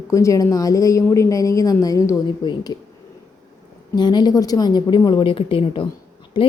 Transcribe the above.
ചെയ്യണം. നാല് കയ്യും കൂടി ഉണ്ടായിരുന്നെങ്കിൽ നന്നായിരുന്നു തോന്നിപ്പോയി എനിക്ക്. ഞാനതിൽ കുറച്ച് മഞ്ഞപ്പൊടി മുളക് പൊടിയൊക്കെ ഇട്ടേനു കേട്ടോ. അപ്പോഴേ.